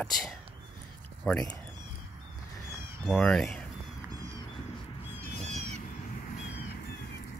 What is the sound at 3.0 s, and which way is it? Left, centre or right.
Speech, centre.